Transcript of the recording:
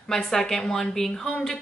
My second one being home